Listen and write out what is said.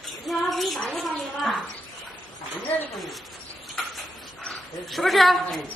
是不是？